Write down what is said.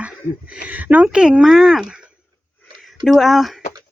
น้องเก่งมาก ดูเอา